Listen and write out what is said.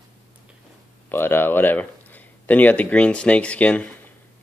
But whatever. Then you got the green snakeskin.